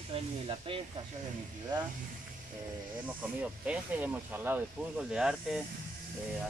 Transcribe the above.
Él de la pesca, yo de mi ciudad. Hemos comido peces, hemos charlado de fútbol, de arte.